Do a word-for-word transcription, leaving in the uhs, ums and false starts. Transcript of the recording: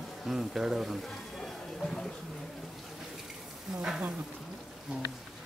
ಹ್ಞೂ, ಕೆಳಗಡೆ ಅವರಂತೆ.